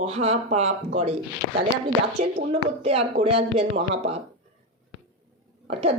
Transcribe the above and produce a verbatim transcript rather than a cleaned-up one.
মহাপাপ করে। তাহলে আপনি যাচ্ছেন পুণ্য করতে আর করে আসবেন মহাপাপ। অর্থাৎ।